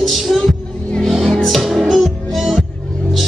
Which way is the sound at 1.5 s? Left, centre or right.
Centre.